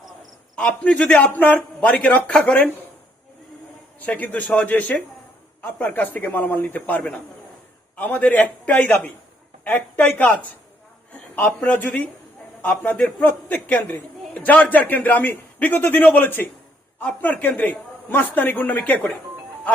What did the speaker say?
আপনি যদি আপনার বাড়িকে রক্ষা করেন, সে কিন্তু সহজে এসে আপনার কাছ থেকে মালামাল নিতে পারবে না। আমাদের একটাই দাবি, একটাই কাজ, আপনারা যদি আপনাদের প্রত্যেক কেন্দ্রে, যার যার কেন্দ্রে, আমি বিগত দিনেও বলেছি, আপনার কেন্দ্রে মাস্তানি গুন্ডামি কে করে?